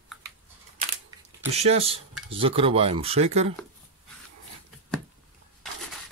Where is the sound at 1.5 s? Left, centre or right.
Centre.